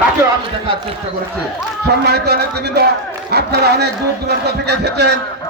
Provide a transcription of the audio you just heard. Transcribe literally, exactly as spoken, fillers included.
তাকেও আমি দেখার চেষ্টা করেছি। সম্মানিত নেতৃবৃন্দ, আপনারা অনেক দূর দূরান্ত থেকে এসেছেন।